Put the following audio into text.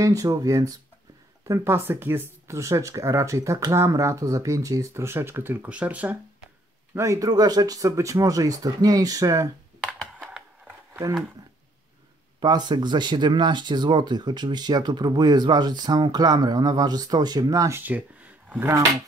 Więc ten pasek jest troszeczkę, a raczej ta klamra, to zapięcie jest troszeczkę tylko szersze. No i druga rzecz, co być może istotniejsze, ten pasek za 17 zł. Oczywiście ja tu próbuję zważyć samą klamrę. Ona waży 118 gramów.